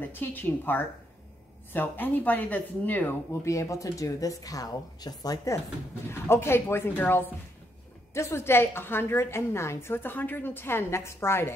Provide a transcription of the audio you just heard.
The teaching part, so anybody that's new will be able to do this cow just like this. Okay, boys and girls, this was day 109, so it's 110 next Friday.